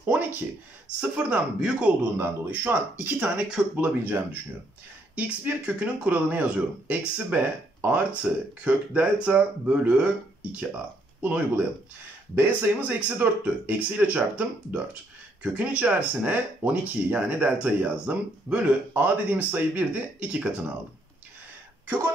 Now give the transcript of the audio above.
12 sıfırdan büyük olduğundan dolayı şu an iki tane kök bulabileceğimi düşünüyorum. X1 kökünün kuralını yazıyorum. Eksi b artı kök delta bölü 2a. Bunu uygulayalım. B sayımız eksi 4'tü. Eksiyle çarptım 4. Kökün içerisine 12 yani deltayı yazdım. Bölü a dediğimiz sayı 1'di. 2 katını aldım. Kök